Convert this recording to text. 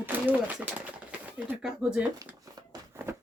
ইয়েও আছে, এটা কাগজের।